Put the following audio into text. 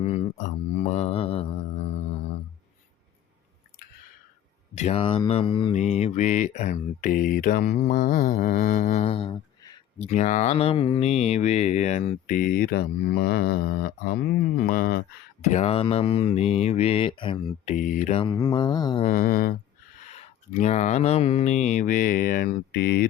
అమ్మా. ధ్యానం నీవే అంటీరమ్మా, జ్ఞానం నీవే అంటీరమ్మా అమ్మ. ధ్యానం నీవే అంటీరమ్మా, జ్ఞానం నీవే అంటీరమ్మా.